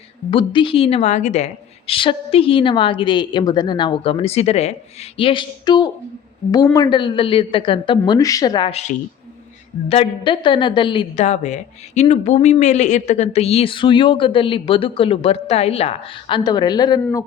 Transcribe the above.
ಬುದ್ಧಿಹೀನವಾಗಿದೆ, ಶಕ್ತಿಹೀನವಾಗಿದೆ ಎಂಬುದನ್ನು ನಾವು ಗಮನಿಸಿದರೆ, ಎಷ್ಟು ಭೂಮಂಡಲದಲ್ಲಿರ್ತಕ್ಕಂಥ ಮನುಷ್ಯ ರಾಶಿ ದಡ್ಡತನದಲ್ಲಿದ್ದಾವೆ, ಇನ್ನು ಭೂಮಿ ಮೇಲೆ ಇರ್ತಕ್ಕಂಥ ಈ ಸುಯೋಗದಲ್ಲಿ ಬದುಕಲು ಬರ್ತಾ ಇಲ್ಲ ಅಂಥವರೆಲ್ಲರನ್ನು.